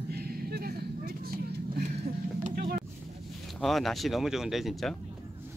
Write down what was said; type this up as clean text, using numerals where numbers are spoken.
아, 날씨 너무 좋은데 진짜.